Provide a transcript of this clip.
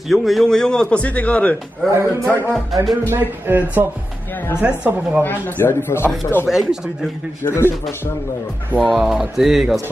Junge, Junge, Junge, was passiert hier gerade? Zeig mal. I will make Zopf. Was heißt Zopf auf Arabisch? Ja, die verstehen Auf Englisch, Video. Ich hätte das schon verstanden, aber. Boah, Digga, was